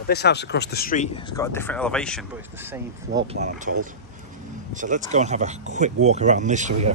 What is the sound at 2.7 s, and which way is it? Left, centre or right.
A man's voice, centre.